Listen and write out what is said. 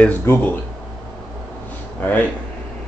Is Google it. All right.